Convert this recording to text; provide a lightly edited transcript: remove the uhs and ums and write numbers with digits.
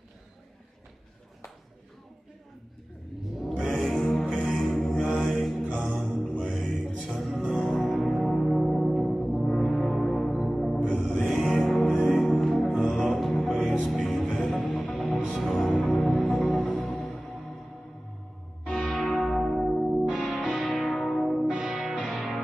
Baby, I can't wait to know. Believe me, I'll always be there. So.